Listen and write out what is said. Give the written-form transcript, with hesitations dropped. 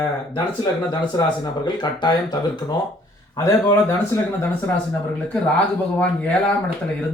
தனுசு லக்ன தனுசு ராசி நபர்கள் கட்டாயம் தவிர்க்கணும். அதே போல தனுசு லக்ன தனுசு ராசி நபர்களுக்கு ராகு பகவான் 7ஆம் இடத்துல.